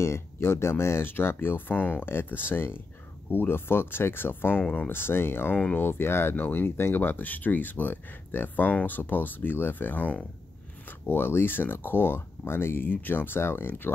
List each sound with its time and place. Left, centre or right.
0.0 s speech: left